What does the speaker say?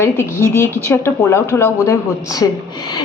বাড়িতে ঘি দিয়ে কিছু একটা পোলাও টোলাও বোধহয় হচ্ছে।